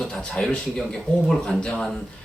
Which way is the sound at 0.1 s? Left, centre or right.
Centre.